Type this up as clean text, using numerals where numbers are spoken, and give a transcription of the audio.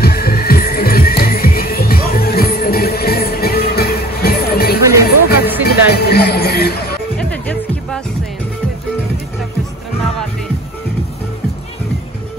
Волейбол, как всегда, здесь. Это детский бассейн. Какой-то у него вид такой странноватый.